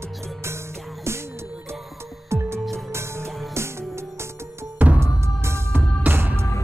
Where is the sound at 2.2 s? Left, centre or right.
Right.